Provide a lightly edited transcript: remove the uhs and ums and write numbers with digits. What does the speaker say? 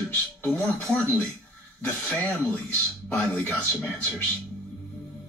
But more importantly, the families finally got some answers.